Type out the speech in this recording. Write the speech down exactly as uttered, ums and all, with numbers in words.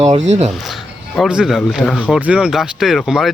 Original. Original, এটা original গাছটা এরকম। আর।